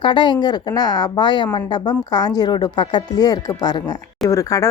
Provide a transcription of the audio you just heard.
கடை எங்கே இருக்குன்னா அபாய மண்டபம் காஞ்சி ரோடு பக்கத்துலேயே இருக்குது பாருங்கள். இவர் கடை.